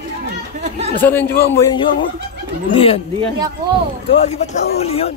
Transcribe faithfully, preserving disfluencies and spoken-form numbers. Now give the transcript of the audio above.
Nasaan yung jowa mo? Yung jowa mo? Hindi yan. Hindi yan. Hindi ako. Tawagin, ba't nahuli yun?